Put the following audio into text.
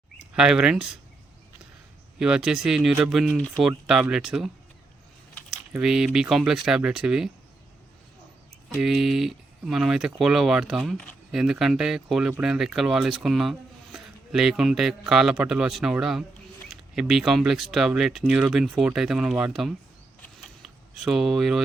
Hi friends, ఇవి వచ్చేసి Neurobion 4 tablets. ఇవి B complex tablets. ఇవి మనమైతే కోళ్ళలో వాడతాం. ఎందుకంటే కోళ్ళు ఎప్పుడైనా రెక్కలు వాలేసుకున్నా లేకుంటే కాళ్ళ పట్టలు వచ్చినా కూడా ఈ B complex tablet Neurobion 4 అయితే మనం వాడతాం. సో ఈరోజు.